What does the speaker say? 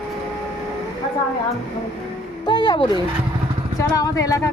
আচ্ছা, আমি কোথায় যাবো রে? চলো আমাদের এলাকা।